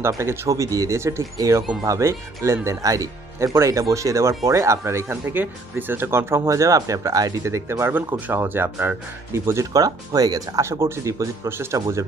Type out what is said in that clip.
আপনাকে ছবি দিয়ে দিয়েছে ঠিক এইরকমভাবে লেনদেন আইডি। এরপরে এটা বসিয়ে দেওয়ার পরে আপনার এখান থেকে রিচার্জটা কনফার্ম হয়ে যাবে। আপনি আপনার আইডিতে দেখতে পারবেন খুব সহজে আপনার ডিপোজিট করা হয়ে গেছে। আশা করছি ডিপোজিট প্রসেসটা বুঝে।